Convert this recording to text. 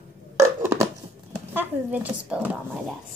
Half of it just spilled on my desk.